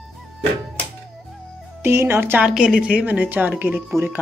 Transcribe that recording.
3 और 4 केले थे, मैंने 4 केले पूरे।